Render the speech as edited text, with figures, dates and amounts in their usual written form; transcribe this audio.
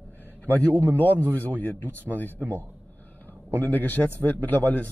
Ich meine, hier oben im Norden sowieso, hier duzt man sich immer. Und in der Geschäftswelt mittlerweile ist